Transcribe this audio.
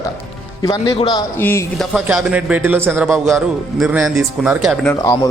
ఇవన్నీ కూడా ఈ దఫా క్యాబినెట్ భేటీలో చంద్రబాబు గారు నిర్ణయం తీసుకున్నారు, క్యాబినెట్ ఆమోదం.